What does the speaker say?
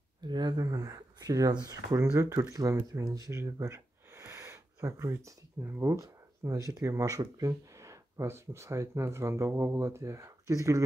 Рядом, міне, филиал көрдіңіз бе, 4 километр жерде бар. Закроется дейтін болды. Мына жерге маршрутпен басып, сайтына звондауға болады, иә, кез келген.